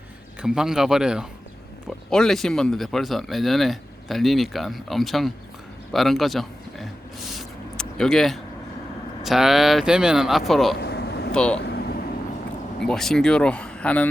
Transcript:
금방 가버려요. 원래 심었는데 벌써 내년에 달리니까 엄청 빠른 거죠. 예. 요게 잘 되면은 앞으로 또 뭐 신규로 하는.